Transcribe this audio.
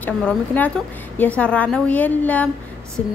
ጨምሮ፣ ምክንያቱም የሰራነው የለም።